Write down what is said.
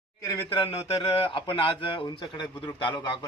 शेतकरी मित्रांनो, तर आपण आज उंच खडक बुद्रुक, तालुका अकोले.